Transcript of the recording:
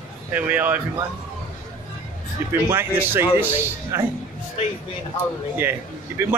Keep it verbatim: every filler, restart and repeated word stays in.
Here we are, everyone. You've been waiting to see this, eh? Steve being holy. Yeah, you've been